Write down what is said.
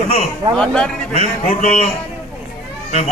మేము కోర్టులో. మేము.